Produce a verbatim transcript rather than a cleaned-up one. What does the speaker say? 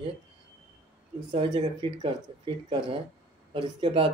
सही जगह फिट कर फिट कर रहे हैं। और इसके बाद।